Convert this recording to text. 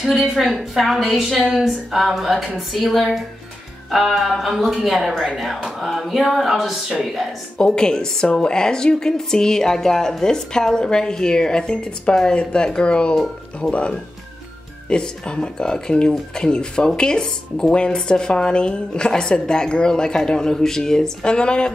Two different foundations, a concealer. I'm looking at it right now. You know what? I'll just show you guys. Okay, so as you can see, I got this palette right here. I think it's by that girl. Hold on. It's, oh my God, can you focus? Gwen Stefani. I said that girl like I don't know who she is. And then I have